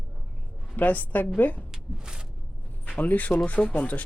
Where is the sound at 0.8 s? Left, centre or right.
Left.